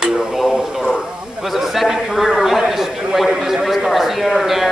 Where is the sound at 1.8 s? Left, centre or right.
Centre.